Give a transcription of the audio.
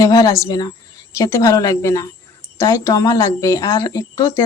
Flavour আসবে না, খেতে ভালো লাগবে না। তাই টমা লাগবে। আর একটু।